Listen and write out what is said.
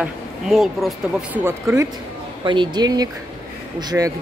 Мол просто вовсю открыт. Понедельник. Уже к